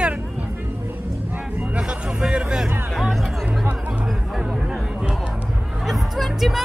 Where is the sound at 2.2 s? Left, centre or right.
Centre.